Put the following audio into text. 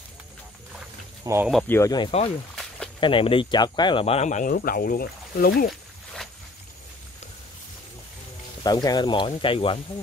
Mò cái bộp dừa chỗ này khó chưa. Cái này mà đi chợt cái là bảo đảm bạn rút đầu luôn á, nó lúng. Tự Khang mò những cây hoài không thấy.